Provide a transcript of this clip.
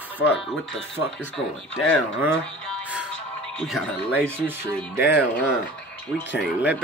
Fuck, what the fuck is going down, huh? We gotta lay some shit down, huh? We can't let